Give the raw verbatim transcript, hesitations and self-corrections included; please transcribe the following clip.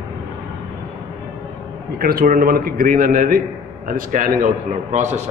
ఇక్కడ చూడండి, మనకి గ్రీన్ అనేది అది స్కానింగ్ అవుతున్నాడు ప్రాసెస్.